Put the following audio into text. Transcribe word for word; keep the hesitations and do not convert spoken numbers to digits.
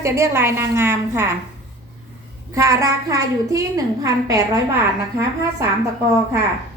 จะเรียกลายนางงามค่ะ ค่ะราคาอยู่ที่ หนึ่งพันแปดร้อย บาทนะคะ ผ้าสามตะกอค่ะ